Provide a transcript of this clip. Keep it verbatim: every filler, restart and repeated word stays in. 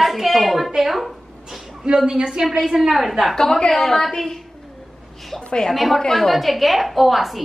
¿Sabes qué, Mateo? Los niños siempre dicen la verdad. ¿Cómo quedó, Mati? Fea, ¿cómo quedó? Mejor Cuando llegué o así.